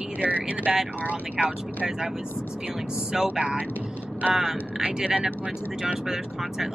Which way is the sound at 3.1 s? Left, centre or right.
Centre.